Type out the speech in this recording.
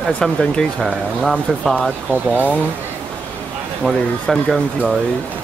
喺深圳機場啱出發過磅，我哋新疆之旅。